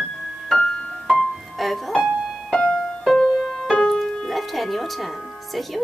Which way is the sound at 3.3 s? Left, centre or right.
Centre.